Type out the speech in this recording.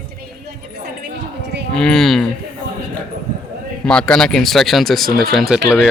మా అక్క నాకు ఇన్స్ట్రక్షన్స్ ఇస్తుంది ఫ్రెండ్స్ ఎట్లా.